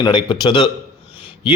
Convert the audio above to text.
நடைபெற்றது.